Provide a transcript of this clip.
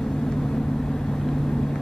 (no speech)